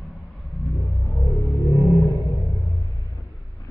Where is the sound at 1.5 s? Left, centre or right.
Left.